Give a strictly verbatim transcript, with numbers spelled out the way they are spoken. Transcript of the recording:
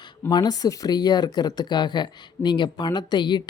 மனசு ஃப்ரீயாக இருக்கிறதுக்காக. நீங்கள் பணத்தை ஈட்டி.